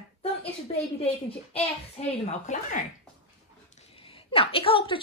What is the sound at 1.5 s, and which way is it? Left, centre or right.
A woman's voice, left.